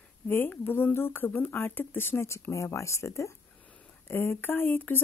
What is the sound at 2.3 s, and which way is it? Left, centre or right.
Speech, left.